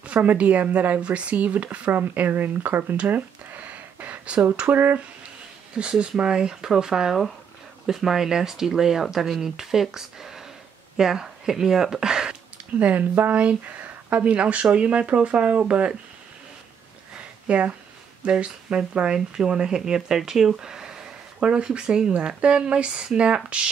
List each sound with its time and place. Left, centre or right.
0.0 s speech: right
3.1 s a sound: right
4.6 s speech: right
5.8 s speech: right
12.7 s speech: right
17.5 s speech: right